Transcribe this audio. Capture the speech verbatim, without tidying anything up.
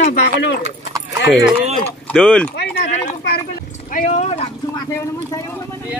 Bacolor. Dul. Ay, nasa rin pare ko. Ay, oo, lagi sumasayaw naman, sayaw naman.